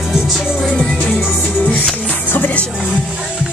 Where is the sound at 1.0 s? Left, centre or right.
Left.